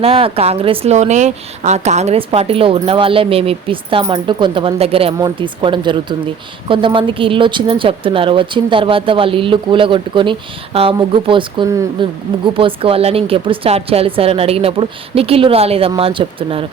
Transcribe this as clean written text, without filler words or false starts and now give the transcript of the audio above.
కాంగ్రెస్లోనే ఆ కాంగ్రెస్ పార్టీలో ఉన్న వాళ్ళే మేము ఇప్పిస్తామంటూ కొంతమంది దగ్గర అమౌంట్ తీసుకోవడం జరుగుతుంది. కొంతమందికి ఇల్లు వచ్చిందని చెప్తున్నారు. వచ్చిన తర్వాత వాళ్ళు ఇల్లు కూలగొట్టుకొని ముగ్గు పోసుకోవాలని ఇంకెప్పుడు స్టార్ట్ చేయాలి సార్ అని అడిగినప్పుడు నీకు ఇల్లు రాలేదమ్మా అని చెప్తున్నారు.